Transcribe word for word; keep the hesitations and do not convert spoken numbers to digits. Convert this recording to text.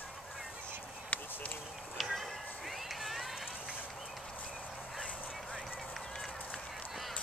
They sitting there?